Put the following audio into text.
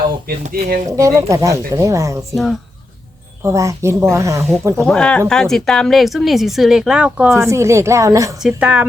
เอาเป็นที่แห่ง จั่งใดมันก็ได้ ก็เลยว่าจั่งซี้ เนาะ เพราะว่าเห็นบ่ 56 มันก็มาออกนำ อาจสิตามเลขซุมนี้ สิซื้อเลขลาวก่อน สิซื้อเลขลาวนะ สิตาม